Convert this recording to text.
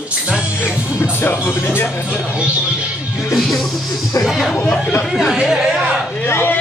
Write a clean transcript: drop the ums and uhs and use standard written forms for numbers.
無茶ぶりや。